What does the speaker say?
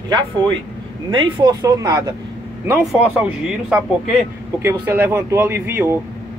Já foi. Nem forçou nada. Não força o giro, sabe por quê? Porque você levantou, aliviou.